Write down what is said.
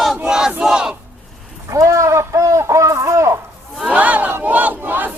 Азов! Слава полку Азов! Слава полку!